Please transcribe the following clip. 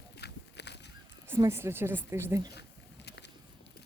В смысле через тиждень?